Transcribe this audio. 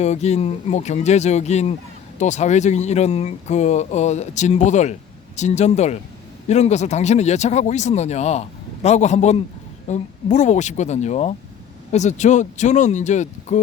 뭐 경제적인 또 사회적인 이런 진보들, 진전들 이런 것을 당신은 예측하고 있었느냐라고 한번 물어보고 싶거든요. 그래서 저는 이제.